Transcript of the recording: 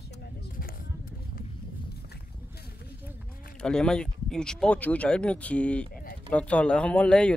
Cái này mà yêu chỉ bao chữ cho ít mình chỉ nó cho lại không muốn lấy.